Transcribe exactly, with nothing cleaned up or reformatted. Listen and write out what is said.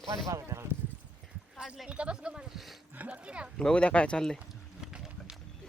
बघू द्या काय चाललंय.